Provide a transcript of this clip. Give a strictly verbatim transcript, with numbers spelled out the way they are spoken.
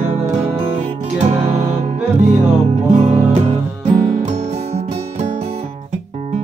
Get up, belly of one.